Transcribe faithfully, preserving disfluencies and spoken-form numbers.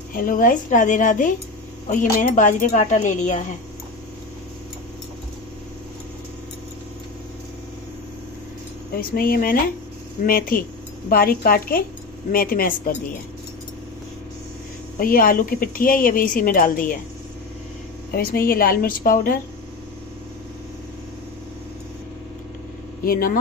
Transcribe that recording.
Hello guys, Radhe Radhe. और ये मैंने बाजरे का आटा ले लिया है। और इसमें ये मैंने मेथी बारीक काट के मेथी मैश कर दी है। और ये आलू की पिट्ठी है, ये भी इसी में डाल दी है। अब इसमें ये लाल मिर्च पाउडर, ये नमक।